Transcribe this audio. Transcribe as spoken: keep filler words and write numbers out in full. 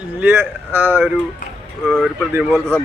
വലിയ ആ, ഒരു ഒരു പ്രതിമ പോലത്തെ സംഭവം.